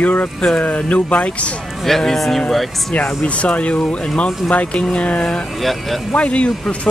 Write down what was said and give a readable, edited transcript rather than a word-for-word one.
Europe, new bikes. Yeah, with new bikes. Yeah, we saw you in mountain biking. Yeah. Why do you prefer